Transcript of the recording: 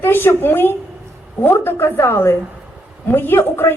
Те, щоб ми гордо казали, ми є українці.